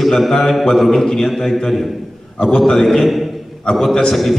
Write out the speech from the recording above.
Plantada en 4.500 hectáreas. ¿A costa de qué? A costa del sacrificio.